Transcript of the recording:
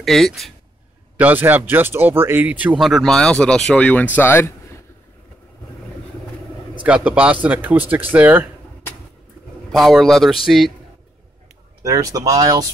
8 does have just over 8,200 miles that I'll show you inside. It's got the Boston Acoustics there, power leather seat. There's the miles,